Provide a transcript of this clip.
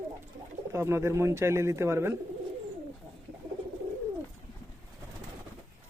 তো আপনাদের মন চাইলে নিতে পারবেন।